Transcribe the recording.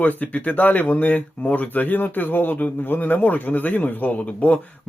Піти далі, вони можуть загинути з голоду. Вони не можуть, вони загинуть з голоду, бо